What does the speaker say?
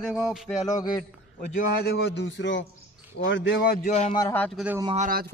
देखो पहलो गेट और जो है देखो दूसरो, और देखो जो है महाराज को, देखो महाराज।